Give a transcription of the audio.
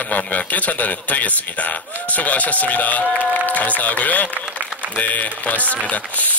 마음과 함께 전달해 드리겠습니다. 수고하셨습니다. 감사하고요. 네, 고맙습니다.